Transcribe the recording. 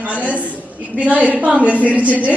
அனஸ் இப்படிதான் இருப்பாங்க சிரிச்சிட்டு.